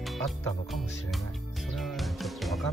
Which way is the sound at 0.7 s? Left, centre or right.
Centre.